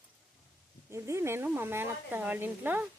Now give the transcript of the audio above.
ఇది నేను మా మేనత్త వాళ్ళ ఇంట్లో.